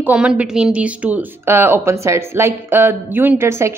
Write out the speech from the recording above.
Common between these two open sets, like U intersection.